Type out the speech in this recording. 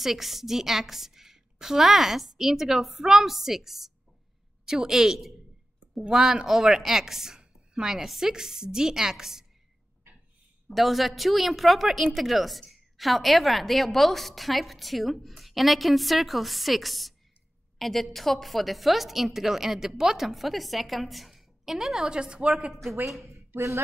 6 dx plus integral from 6 to 8, 1 over x minus 6 dx. Those are two improper integrals. However, they are both type 2, and I can circle 6 at the top for the first integral and at the bottom for the second. And then I will just work it the way we learned.